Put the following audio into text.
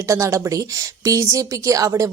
നടപടി ബിജെപിക്ക് അവിടെ.